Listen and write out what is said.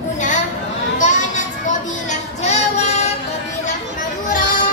Huna kanat qabilah Jawa, qabilah Madura.